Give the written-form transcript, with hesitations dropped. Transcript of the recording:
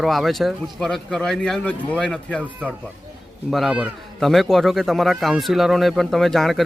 આવે છે? પૂછપરછ કરવાય નહીં આવ્યું ને જોવાય નથી આવ્યું સ્થળ પર. બરાબર. તમે કહો છો કે તમારા કાઉન્સિલરોને પણ તમે જાણ કરી.